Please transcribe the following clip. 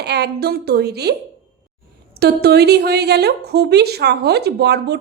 একদম তৈরি। তো তৈরি হয়ে গেল খুবই সহজ বরবটি।